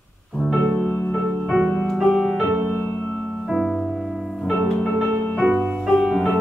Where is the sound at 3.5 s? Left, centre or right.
Centre.